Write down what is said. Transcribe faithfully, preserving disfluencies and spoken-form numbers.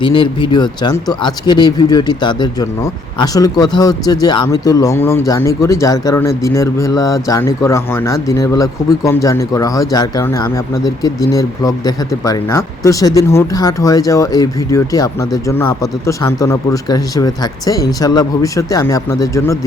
দিনের ভিডিও চান, তো আজকের এই ভিডিওটি তাদের জন্য। আসলে কথা হচ্ছে যে আমি তো long long journey করি, যার কারণে দিনের বেলা জার্নি করা হয় না, দিনের বেলা খুবই কম জার্নি করা হয়, যার কারণে আমি আপনাদেরকে দিনের ভ্লগ দেখাতে পারি না। তো সেদিন হুটহাট হয়ে যাওয়া এই ভিডিওটি আপনাদের জন্য আপাতত সান্ত্বনা পুরস্কার হিসেবে থাকছে। ইনশাল্লাহ ভবিষ্যতে আমি আপনাদের জন্য।